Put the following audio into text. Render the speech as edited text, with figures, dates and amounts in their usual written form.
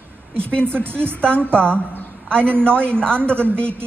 Ich bin zutiefst dankbar, einen neuen, anderen Weg.